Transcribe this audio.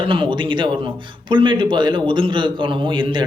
நம்ம ஒதுங்கி தான் வரணும். புல்மேட்டு பாதையில் ஒதுங்குறதுக்கானவும் எந்த